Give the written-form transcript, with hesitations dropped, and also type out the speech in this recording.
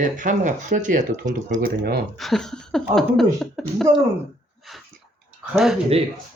파마가 풀어져야 또 돈도 벌거든요. 아, 근데 일단은 가야지. 근데.